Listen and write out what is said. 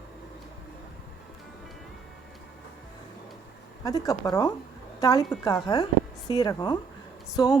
அதுக்கப்புறம் தாளிப்புக்காக சீரகம், சோம்பு.